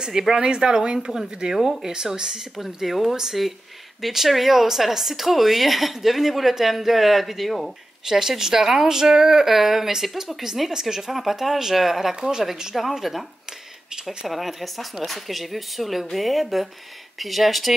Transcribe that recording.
C'est des brownies d'Halloween pour une vidéo. Et ça aussi, c'est pour une vidéo. C'est des Cheerios à la citrouille. Devinez-vous le thème de la vidéo. J'ai acheté du jus d'orange, mais c'est plus pour cuisiner parce que je vais faire un potage à la courge avec du jus d'orange dedans. Je trouvais que ça avait l'air intéressant. C'est une recette que j'ai vue sur le web. Puis j'ai acheté